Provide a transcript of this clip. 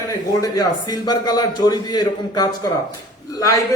Golden silver colour জরি দিয়ে এরকম কাজ করা। লাইভে।